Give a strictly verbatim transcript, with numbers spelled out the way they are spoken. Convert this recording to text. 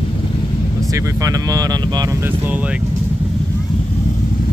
Let's see if we find a mud on the bottom of this little lake.